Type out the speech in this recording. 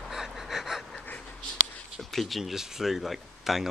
A pigeon just flew like bang.